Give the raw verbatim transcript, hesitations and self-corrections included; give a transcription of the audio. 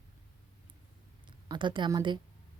आता त्यामध्ये.